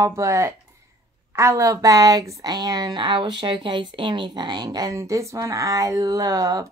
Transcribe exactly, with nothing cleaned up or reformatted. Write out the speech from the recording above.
But I love bags and I will showcase anything. And this one I love.